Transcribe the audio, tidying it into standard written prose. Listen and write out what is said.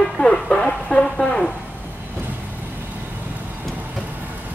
くお待ちください。